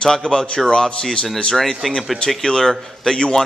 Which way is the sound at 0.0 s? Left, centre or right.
Centre.